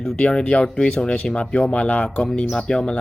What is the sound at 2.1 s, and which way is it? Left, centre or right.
Speech, centre.